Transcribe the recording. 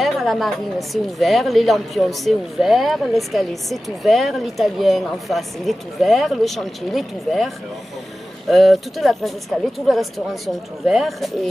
La marine, c'est ouvert, les lampions, c'est ouvert, l'escalier, c'est ouvert, l'italien en face, il est ouvert, le chantier, il est ouvert. Toute la place d'Escalet, tous les restaurants sont ouverts.